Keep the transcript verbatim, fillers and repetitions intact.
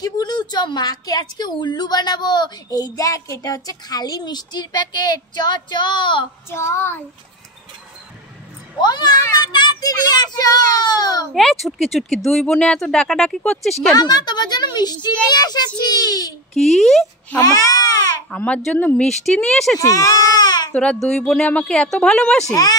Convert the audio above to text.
কি বুনু, চ মাকে আজকে উল্লু বানাবো। এই দেখ, এটা হচ্ছে খালি মিষ্টির প্যাকেট। চ চ চল। ও মা, তাড়াতাড়ি আসো। এই ছুটকি চুটকি, দুই বোনে এত ডাকাডাকি করছিস কেন? মামা, তোমার জন্য মিষ্টি নিয়ে এসেছি। কি? হ্যাঁ। আমার জন্য মিষ্টি নিয়ে এসেছিস? হ্যাঁ। তোরা দুই বোনে আমাকে এত ভালোবাসিস?